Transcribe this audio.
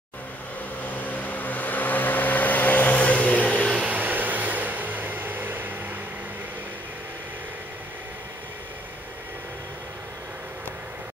(no speech)